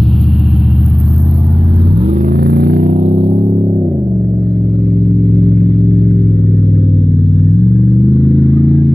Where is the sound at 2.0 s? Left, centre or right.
Right.